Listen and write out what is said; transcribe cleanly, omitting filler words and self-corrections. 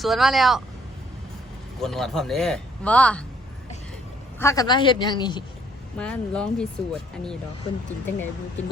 สวนมาแล้ว กวนหนวดพร้อมเด้ บ่ พากันมาเฮ็ดหยังนี่ มาลองพิสูจน์อันนี้ดอกคนกินจังไดบุกิน